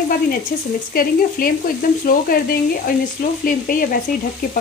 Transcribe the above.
के बाद इन्हें अच्छे से मिक्स करेंगे, फ्लेम को एकदम स्लो कर देंगे और इन्हें स्लो फ्लेम पे या वैसे ही ढक के।